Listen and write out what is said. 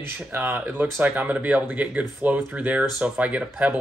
It looks like I'm going to be able to get good flow through there. So if I get a pebble